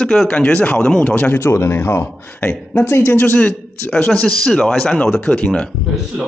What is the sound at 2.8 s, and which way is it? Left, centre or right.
Speech, left.